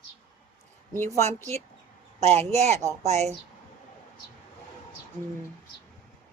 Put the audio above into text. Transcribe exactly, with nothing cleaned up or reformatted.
มีความคิดแตกแยกออกไป อืม